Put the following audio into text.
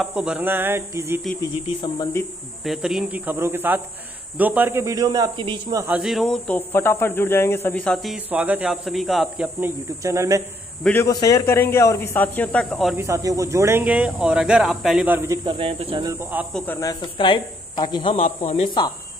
आपको भरना है टीजीटी पीजीटी संबंधित बेहतरीन की खबरों के साथ। दोपहर के वीडियो में आपके बीच में हाजिर हूं, तो फटाफट जुड़ जाएंगे सभी साथी। स्वागत है आप सभी का आपके अपने यूट्यूब चैनल में। वीडियो को शेयर करेंगे और भी साथियों तक, और भी साथियों को जोड़ेंगे। और अगर आप पहली बार विजिट कर रहे हैं तो चैनल को आपको करना है सब्सक्राइब, ताकि हम आपको हमेशा